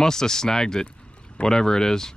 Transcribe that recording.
Must have snagged it, whatever it is.